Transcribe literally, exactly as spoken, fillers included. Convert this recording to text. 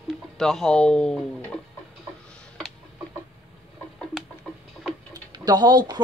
The whole... The whole